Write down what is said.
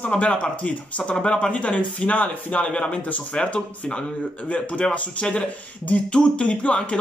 Una bella partita, è stata una bella partita nel finale, finale veramente sofferto, finale, poteva succedere di tutto e di più anche.